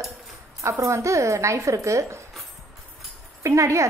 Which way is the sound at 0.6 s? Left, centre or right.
Right.